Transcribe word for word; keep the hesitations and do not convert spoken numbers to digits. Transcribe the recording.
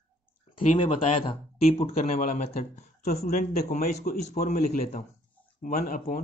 Three में बताया था टी पुट करने वाला मेथड। तो स्टूडेंट देखो, मैं इसको इस फॉर्म में लिख लेता हूँ, वन अपॉन।